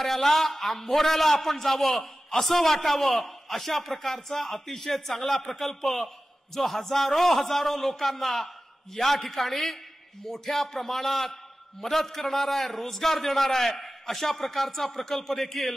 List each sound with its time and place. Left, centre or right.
0.0 s a man's voice: centre